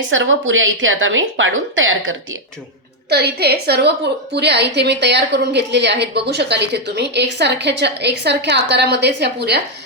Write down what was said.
सर्व पुऱ्या इथे आता मी पाडून तयार करते. तर इथे सर्व पुऱ्या इथे मी तयार करून घेतलेल्या आहेत. बघू शकाल इथे तुम्ही एकसारख्या आकारामध्येच ह्या पुऱ्या.